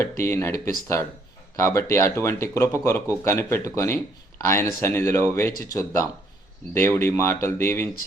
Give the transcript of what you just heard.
బట్టి నడిపిస్తాడు. కాబట్టి అటువంటి కృప కొరకు కనిపెట్టుకొని ఆయన సన్నిధిలో వేచి చూద్దాం. దేవుడి మాటలు దీవించి.